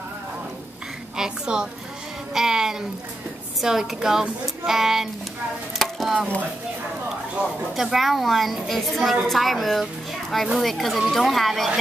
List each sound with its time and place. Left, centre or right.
1.1 s a woman's voice: centre
5.8 s chopping: centre
7.7 s speech: centre